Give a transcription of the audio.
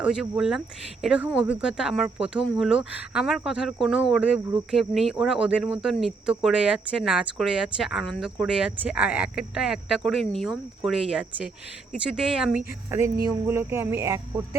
ওই যে বললাম, এরকম অভিজ্ঞতা আমার প্রথম হলো। আমার কথার কোনো ওদের ভ্রুক্ষেপ নেই, ওরা ওদের মতো নৃত্য করে যাচ্ছে, নাচ করে যাচ্ছে, আনন্দ করে যাচ্ছে, আর এক একটা একটা করে নিয়ম করেই যাচ্ছে। কিছুতেই আমি তাদের নিয়মগুলোকে আমি এক করতে।